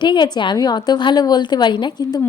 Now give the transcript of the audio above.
ঠিক আছে, আমি অত ভালো বলতে পারি না, কিন্তু।